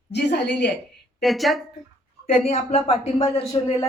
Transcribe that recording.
जी झालेली आहे त्याच्यात त्यांनी आपला पाठिंबा दर्शवलेला.